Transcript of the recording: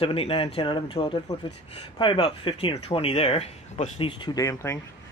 7, 8, 9, 10, 11, 12, 13, 14, 15, probably about 15 or 20 there. Plus these two damn things.